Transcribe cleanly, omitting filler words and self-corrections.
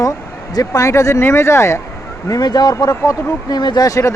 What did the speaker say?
যে পানিটা যে নেমে যায়, নেমে যাওয়ার পরে কতটুকু নেমে যায় সেটা।